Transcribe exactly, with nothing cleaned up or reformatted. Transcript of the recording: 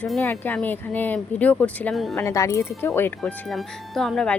জন্যে আর কি আমি এখানে ভিডিও করছিলাম, মানে দাঁড়িয়ে থেকে ওয়েট করছিলাম। তো আমরা বাড়ি।